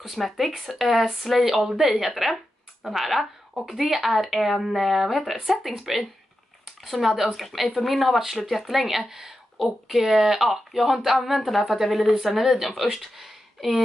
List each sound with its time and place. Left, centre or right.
0.0 s speech: centre